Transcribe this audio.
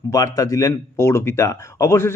বার্তা দিলেন পৌরপিতা। অবশেষে।